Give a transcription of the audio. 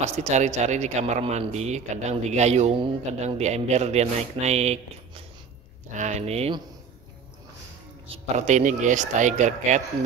Pasti cari-cari di kamar mandi, kadang di gayung, kadang di ember dia naik-naik. Nah, ini seperti ini guys, tiger cat.